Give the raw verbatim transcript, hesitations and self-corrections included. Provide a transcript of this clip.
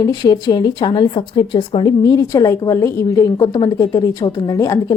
Share చేయండి, ఛానల్ని subscribe చేసుకోండి. మీరు ఇచ్చే లైక్ వల్లే ఈ వీడియో ఇంకొంతమందికి అయితే రీచ్ అవుతుందండి. అందుకే.